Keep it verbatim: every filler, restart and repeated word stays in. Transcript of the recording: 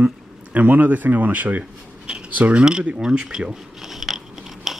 And one other thing I want to show you. So remember the orange peel.